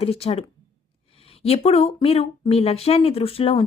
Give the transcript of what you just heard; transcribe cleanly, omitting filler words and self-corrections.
బదులిచ్చాడు. ఎప్పుడూ మీరు మీ లక్ష్యాన్ని దృష్టిలో.